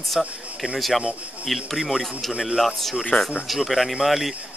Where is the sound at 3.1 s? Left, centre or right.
Left.